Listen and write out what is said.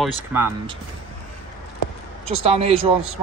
Voice command. Just down here is your